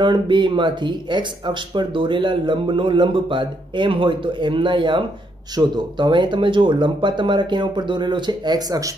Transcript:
3 2માંથી x અક્ષ પર દોરેલા લંબનો લંબપાદ એમ હોય તો એમના યામ શોધો. તો હવે તમે જુઓ, લંબપાદ તમારા કેના ઉપર દોરેલો છે? એક્સ અક્ષ.